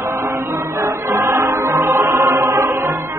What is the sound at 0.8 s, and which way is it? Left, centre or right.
Music, right.